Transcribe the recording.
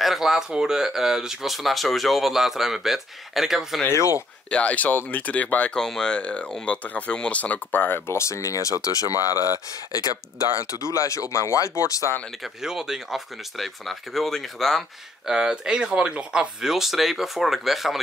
Erg laat geworden, dus ik was vandaag sowieso wat later uit mijn bed. En ik heb even een heel, ja, ik zal niet te dichtbij komen om dat te gaan filmen, want er staan ook een paar belastingdingen en zo tussen. Maar ik heb daar een to-do-lijstje op mijn whiteboard staan en ik heb heel wat dingen af kunnen strepen vandaag. Ik heb heel wat dingen gedaan. Het enige wat ik nog af wil strepen voordat ik wegga, want